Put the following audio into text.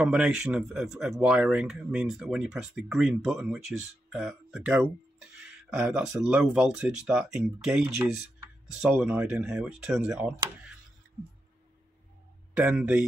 Combination of wiring means that when you press the green button, which is the go, that's a low voltage that engages the solenoid in here, which turns it on. Then the